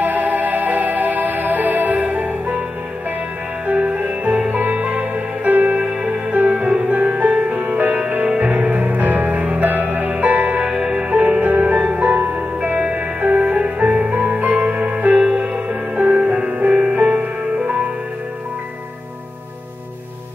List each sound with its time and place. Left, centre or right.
0.0 s music: right
3.6 s music: right
5.9 s music: centre; by 10.6 s right
10.6 s music: centre
11.1 s music: right
15.1 s music: centre